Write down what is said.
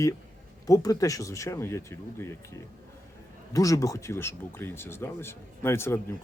І попри те, що, звичайно, є ті люди, які дуже би хотіли, щоб українці здалися, навіть всередині.